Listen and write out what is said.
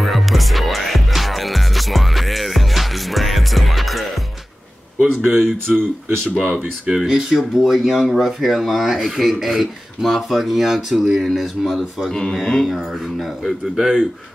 Real pussy wet, and I just wanna hit it. Just bring it to my crib. What's good, YouTube? It's your boy, B Skinny. It's your boy, Young Rough Hairline, aka motherfucking Young 2 Liter in this motherfucking man. You already know. And today,